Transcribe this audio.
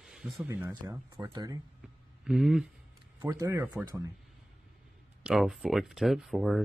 This will be nice, yeah? 430? Mm-hmm. 430 or 420? Oh, like tip? 4.